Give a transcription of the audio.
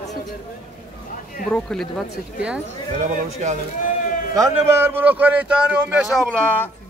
Брокколи 25. Merhabalar, hoş geldiniz. Karnabahar, brokoli tane 15 abla.